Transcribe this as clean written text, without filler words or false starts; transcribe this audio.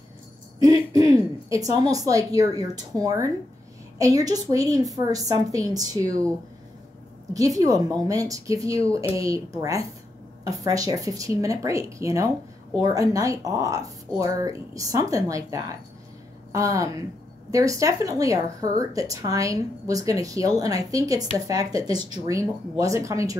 It's almost like you're torn and you're just waiting for something to give you a moment, give you a breath, a fresh air, 15-minute break, you know, or a night off or something like that. There's definitely a hurt that time was going to heal. And I think it's the fact that this dream wasn't coming true.